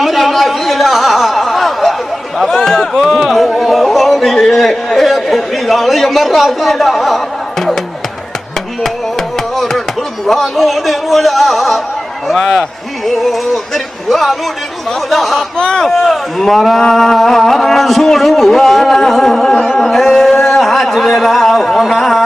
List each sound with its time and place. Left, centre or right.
0.0 s a sound: centre
4.5 s a man's voice: centre
9.6 s chopping: centre
10.4 s a man's voice: centre
15.5 s speech: centre
15.9 s a man's voice: centre
19.8 s a sound: centre